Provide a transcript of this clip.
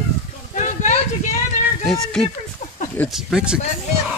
Don't go together. Go It's good. It makes it.